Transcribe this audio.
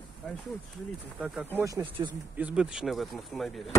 А еще утяжелитель, так как мощность избыточная в этом автомобиле.